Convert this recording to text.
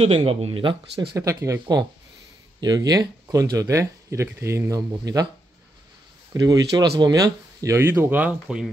건조대인가 봅니다. 세탁기가 있고 여기에 건조대 이렇게 되어 있는 봅니다. 그리고 이쪽으로 와서 보면 여의도가 보입니다.